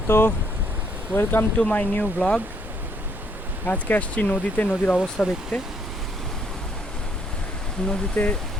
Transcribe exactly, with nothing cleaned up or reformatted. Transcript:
তো welcome to my new blog. আজকে আসছি নদীতে, নদীর অবস্থা দেখতে। নদীতে।